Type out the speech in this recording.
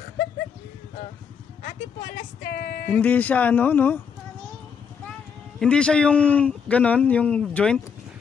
Oh. Ate Paula's turn. Hindi siya ano, no? Hindi siya yung ganon, yung joint.